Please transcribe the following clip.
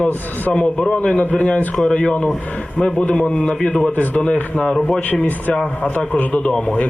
З самообороною Надвірнянського району ми будемо навідуватись до них на робочі місця, а також додому.